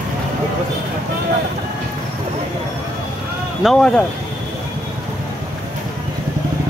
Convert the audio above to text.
9000.